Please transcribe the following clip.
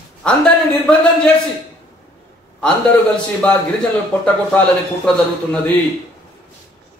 అందరినీ నిర్బంధం చేసి అందరూ కలిసి మా గిరిజనులు పొట్టగొట్టాలని కుట్ర జరుగుతున్నది.